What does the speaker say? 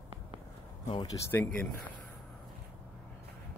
I was just thinking.